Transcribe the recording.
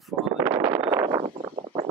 Fun.